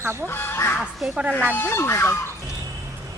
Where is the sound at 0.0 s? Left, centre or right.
Right.